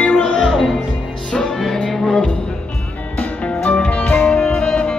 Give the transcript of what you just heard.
Roads, so many roads.